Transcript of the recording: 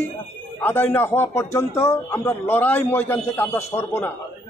আদায় না হওয়া পর্যন্ত আমরা লড়াই ময়দান থেকে আমরা সরব না।